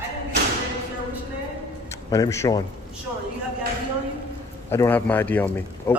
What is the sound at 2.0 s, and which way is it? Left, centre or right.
Speech, centre.